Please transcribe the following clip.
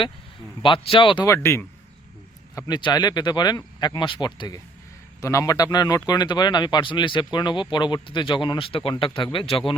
বাচ্চা অথবা ডিম আপনি চাইলে পেতে পারেন 1 মাস পর থেকে। তো নাম্বারটা আপনারা নোট করে নিতে পারেন, আমি পার্সোনালি সেভ করে নেবো। পরবর্তীতে যখন ওনার সাথে কন্ট্যাক্ট থাকবে, যখন।